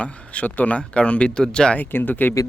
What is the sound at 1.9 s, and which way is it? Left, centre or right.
Speech, left.